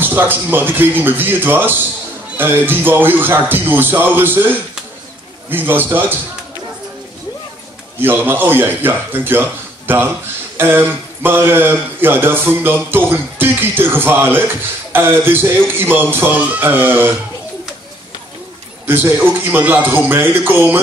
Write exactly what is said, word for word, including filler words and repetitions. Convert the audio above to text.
Straks iemand, ik weet niet meer wie het was, uh, die wou heel graag dinosaurussen. Wie was dat? Niet allemaal. Oh jij, ja, dankjewel. Daan. Um, maar uh, ja, dat vond ik dan toch een tikkie te gevaarlijk. Uh, er zei ook iemand van... Uh, er zei ook iemand, laat Romeinen komen.